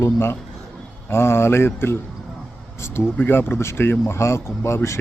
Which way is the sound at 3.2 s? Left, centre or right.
Left.